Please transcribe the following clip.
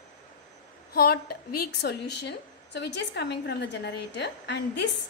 hot weak solution, so which is coming from the generator, and this